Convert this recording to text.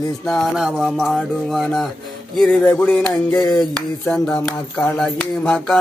ಸ್ನಾನವ ಮಾಡುವನ ಇರುವೆ ಗುಡಿ ನಂಗೆ ಈ ಸಂದ ಮಕ್ಕಳ ಈ ಮಕ್ಕಳ.